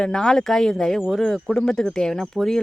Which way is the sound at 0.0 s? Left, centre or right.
Centre.